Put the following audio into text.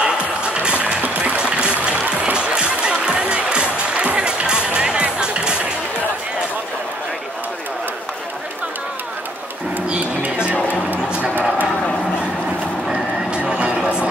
いいイメージを持ちながら、昨日の夜は。